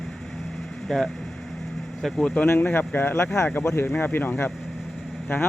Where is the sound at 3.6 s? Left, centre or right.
Left.